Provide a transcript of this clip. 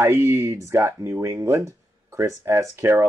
Saeed's got New England. Chris S. Carolina.